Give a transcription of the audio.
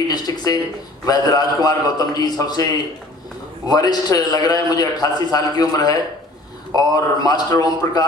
District से वैद्य राजकुमार गौतम जी सबसे वरिष्ठ लग रहा है मुझे, 88 साल की उम्र है। और मास्टर ओम प्रकाश।